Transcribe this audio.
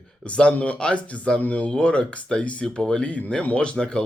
З Анною Асті, з Анною Лорак, з Таїсією Повалій не можна.